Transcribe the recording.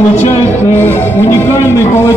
Получает уникальный.